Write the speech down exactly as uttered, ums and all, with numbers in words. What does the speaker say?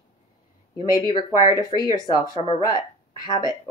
You may be required to free yourself from a rut, habit,